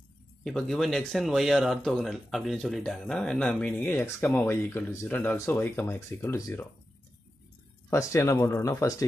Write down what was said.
இப்போ given x and y are orthogonal அப்படின்னு சொல்லிட்டாங்கன்னா என்ன meaning? X comma y equal to 0 and also y comma x equal to 0. First என்ன பண்ணுறோம்னா, first.